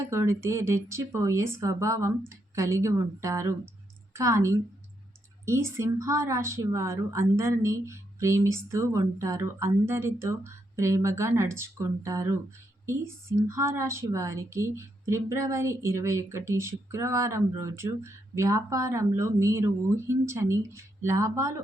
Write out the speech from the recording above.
కొడితే రెచ్చిపోయే స్వభావం కలిగి ఉంటారు. కానీ ఈ సింహరాశి వారు అందరినీ ప్రేమిస్తూ ఉంటారు. అందరితో ప్రేమగా నడుచుకుంటారు. ఈ సింహరాశి వారికి ఫిబ్రవరి 21 శుక్రవారం రోజు వ్యాపారంలో మీరు ఊహించని లాభాలు.